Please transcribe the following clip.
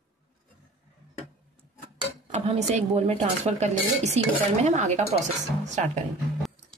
अब हम इसे एक बोल में ट्रांसफ़र कर लेंगे। इसी कुकर में हम आगे का प्रोसेस स्टार्ट करेंगे।